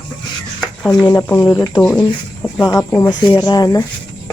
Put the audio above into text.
Kami na pong lulutuin at baka po masira na.